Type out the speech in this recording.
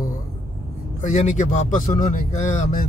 यानी कि वापस उन्होंने कहा हमें।